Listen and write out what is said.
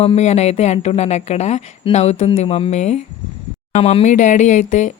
Mummy అని అయితే అంటున్నాను అక్కడ. నవ్వుతుంది మమ్మీ. మా మమ్మీ డాడీ అయితే.